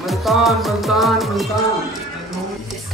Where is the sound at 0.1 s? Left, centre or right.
Centre.